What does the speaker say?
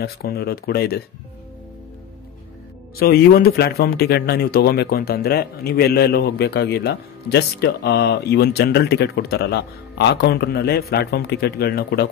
ಹಾಕ್ಸ್ಕೊಂಡಿರೋದು ಕೂಡ ಇದೆ. ಸೊ ಈ ಒಂದು ಪ್ಲಾಟ್ಫಾರ್ಮ್ ಟಿಕೆಟ್ನ ನೀವು ತೊಗೊಬೇಕು ಅಂತಂದರೆ ನೀವು ಎಲ್ಲೋ ಎಲ್ಲೋ ಹೋಗಬೇಕಾಗಿಲ್ಲ. ಜಸ್ಟ್ ಈ ಒಂದು ಜನರಲ್ ಟಿಕೆಟ್ ಕೊಡ್ತಾರಲ್ಲ, ಆ ಕೌಂಟರ್ನಲ್ಲೇ ಪ್ಲಾಟ್ಫಾರ್ಮ್ ಟಿಕೆಟ್ಗಳನ್ನ ಕೂಡ.